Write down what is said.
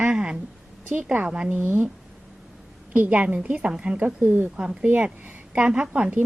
อาหารที่กล่าวมานี้ อีกอย่างหนึ่งที่สำคัญก็คือความเครียด การพักผ่อนที่